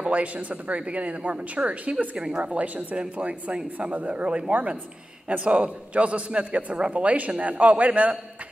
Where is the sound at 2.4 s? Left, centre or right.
Right.